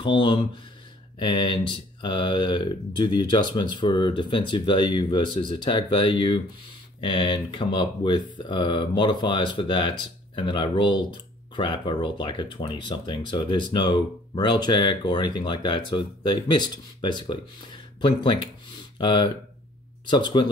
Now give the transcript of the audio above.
Column and do the adjustments for defensive value versus attack value and come up with modifiers for that. And then I rolled crap. I rolled like a 20 something. So there's no morale check or anything like that. So they missed, basically. Plink, plink. Subsequently,